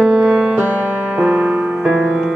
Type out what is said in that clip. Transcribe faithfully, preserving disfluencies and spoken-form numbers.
(no speech)